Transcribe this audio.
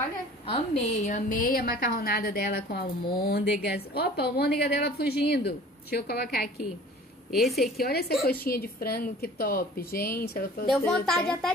Olha, amei, amei a macarronada dela com almôndegas. Opa, a almôndega dela fugindo. Deixa eu colocar aqui. Esse aqui, olha essa coxinha de frango, que top, gente. Ela falou Deu vontade até.